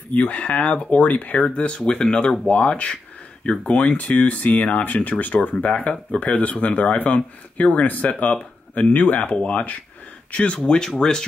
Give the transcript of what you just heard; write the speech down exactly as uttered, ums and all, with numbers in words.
You have already paired this with another watch. You're going to see an option to restore from backup or pair this with another iPhone. Here we're gonna set up a new Apple Watch. Choose which wrist